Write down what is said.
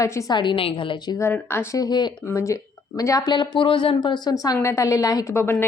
साडी नाही घालायची, कारण असे हे म्हणजे म्हणजे आपल्याला पूर्वजांपासून सांगण्यात आलेलं आहे की बाबा नाही.